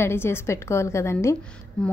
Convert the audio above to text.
Ready చేసి పెట్టుకోవాలి కదండి.